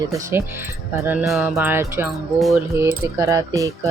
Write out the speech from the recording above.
तसे, कारण बाळाची आंघोळ हे ते करा ते करा.